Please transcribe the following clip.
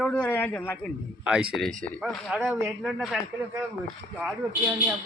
വരെ ഞാൻ ചെന്നിട്ടുണ്ട്. ആയി ശരി, ശരി. അപ്പൊ അവിടെ വീട്ടിലുണ്ട തലക്കിലൊക്കെ വെട്ടി കാട് വെട്ടിയാണ്.